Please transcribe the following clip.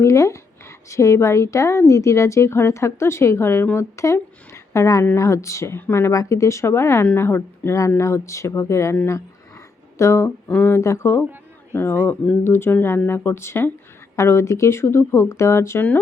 মিলে সেই বাড়িটা দিদিরা যে ঘরে থাকতো সেই ঘরের মধ্যে রান্না হচ্ছে, মানে বাকিদের সবার রান্না হচ্ছে, ভোগের রান্না। তো দেখো দুজন রান্না করছে, আর ওদিকে শুধু ভোগ দেওয়ার জন্য।